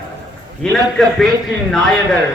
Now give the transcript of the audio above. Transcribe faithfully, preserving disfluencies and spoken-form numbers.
இணக்க பேச்சின் நாயகர்.